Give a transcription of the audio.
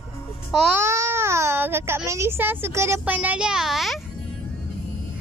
Oh, kakak Melissa suka depan Dahlia eh?